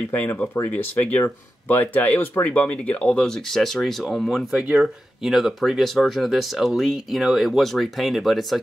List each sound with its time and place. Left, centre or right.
0.1 s speech: centre
4.6 s speech: centre
5.2 s speech: centre